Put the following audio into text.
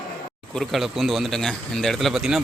குறுக்கால பூந்து வந்துட்டேங்க. இந்த இடத்துல பார்த்தீங்கன்னா.